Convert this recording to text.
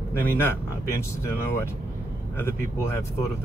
Let me know. I'd be interested to know what other people have thought of